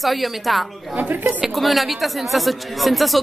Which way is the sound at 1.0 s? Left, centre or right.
Right.